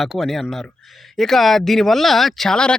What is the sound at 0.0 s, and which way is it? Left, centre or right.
Speech, centre.